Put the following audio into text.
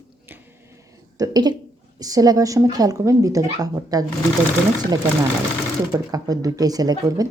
তো এটা সেলাই করার সময় খেয়াল করবেন ভিতরে কাপড়টার ভিতর যেন সেলাইটা না লাগে, উপরে কাপড় দুটোই সেলাই করবেন।